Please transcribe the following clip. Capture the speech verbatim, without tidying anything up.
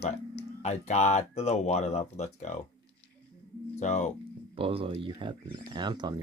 But I got the little water level. Let's go. So, Bozo, you had an ant on